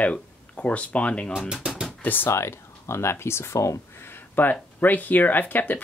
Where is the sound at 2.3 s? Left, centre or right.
Left.